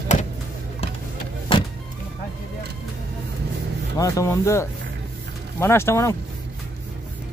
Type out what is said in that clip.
Mana tomonda, mana shu tomon ham.